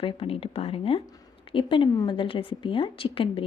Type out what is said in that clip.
பண்ணிவிட்டு பாருங்கள். இப்போ நம்ம முதல் ரெசிபியாக சிக்கன் பிரியாணி.